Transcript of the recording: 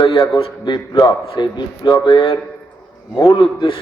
August বিপ্লব, সেই বিপ্লবের মূল উদ্দেশ্য।